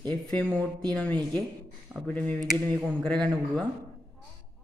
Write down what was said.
FM mode තියෙනවා මේකේ. අපිට මේ විදිහට මේක ඔන් කරගන්න පුළුවන්.